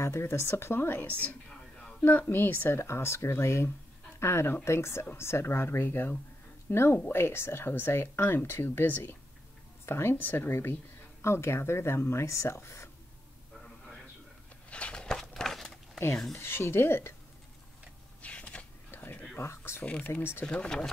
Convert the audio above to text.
Gather the supplies. Not me, said Oscar Lee. I don't think so, said Rodrigo. No way, said Jose. I'm too busy. Fine, said Ruby. I'll gather them myself. And she did. Entire box full of things to build with.